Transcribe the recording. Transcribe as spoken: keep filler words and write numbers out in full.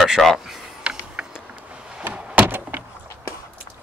Shop.